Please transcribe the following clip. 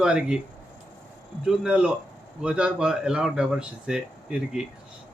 వారికి జూన్ నెలలో గోచార ఎలా ఉంటాయి పరిస్థితి వీరికి.